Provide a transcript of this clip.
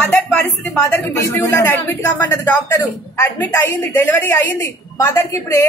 Mother పరిస్థితి, mother కి BP ఉందని అడ్మిట్ కమ్మన్నది డాక్టర్. అడ్మిట్ అయ్యింది, డెలివరీ అయ్యింది. మదర్ కి ఇప్పుడు.